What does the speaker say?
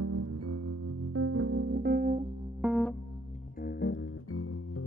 (no speech)